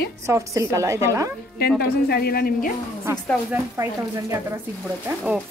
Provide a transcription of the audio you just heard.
Soft silk ಅಲ್ಲ ಇದೆಲ್ಲ? 10,000 ಸ್ಯಾರಿ ಎಲ್ಲ ನಿಮಗೆ 6,000, 5,000ಗೆ ಆ ಥರ ಸಿಗ್ಬಿಡುತ್ತೆ.